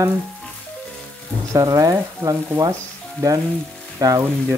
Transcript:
Serai, lengkuas, dan daun jeruk.